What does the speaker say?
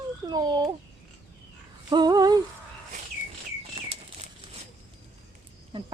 งู เฮ้ย มัน